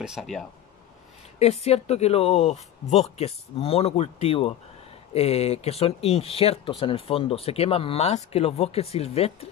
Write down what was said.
Empresariado. ¿Es cierto que los bosques monocultivos, que son injertos en el fondo, se queman más que los bosques silvestres?